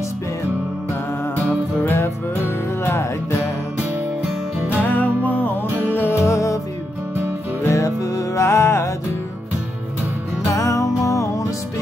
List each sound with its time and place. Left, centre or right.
1.9 s music: left
4.8 s music: left
5.9 s music: left
7.6 s music: left
10.5 s music: left